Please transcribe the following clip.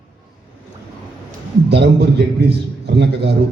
Dharampur ZP అరుణక్క గారు.